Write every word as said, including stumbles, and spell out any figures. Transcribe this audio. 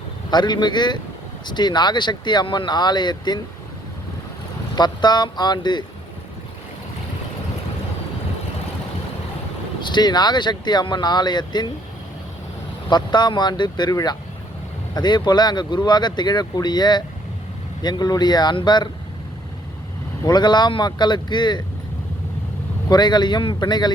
அருள்மிகு ஸ்ரீ நாகசக்தி அம்மன் ஆலயத்தின் பத்தாம் ஆண்டு ஸ்ரீ நாகசக்தி அம்மன் ஆலயத்தின் பத்தாம் ஆண்டு பெருவிழா. அதே போல் அங்கே குருவாக திகழக்கூடிய எங்களுடைய அன்பர் உலகளாம் மக்களுக்கு குறைகளையும் பிணைகளையும்.